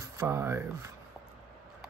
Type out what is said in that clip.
5.